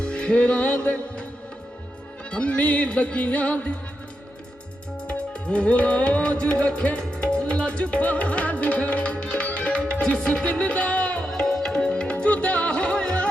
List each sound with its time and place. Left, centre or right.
0.0 s music: left
2.3 s music: left
5.0 s music: left
11.3 s music: centre